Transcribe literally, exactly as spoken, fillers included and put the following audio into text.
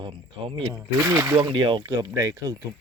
เขามีดถือมีดดวงเดียวเกือบได้ครึ่ง